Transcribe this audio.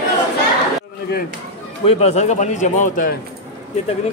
वही बरसात का पानी जमा होता है। ये तकरीबन।